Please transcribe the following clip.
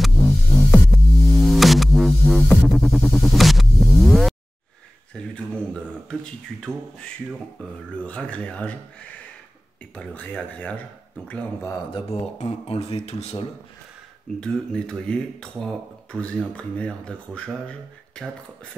Salut tout le monde, un petit tuto sur le ragréage et pas le réagréage. Donc là on va d'abord 1. Enlever tout le sol, 2. Nettoyer, 3. Poser un primaire d'accrochage, 4.